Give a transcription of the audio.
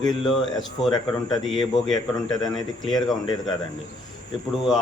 బోగీల్లో S4 ఎక్కడ ఉంటుంది, ఏ భోగి ఎక్కడ ఉంటుంది అనేది క్లియర్గా ఉండేది కాదండి. ఇప్పుడు.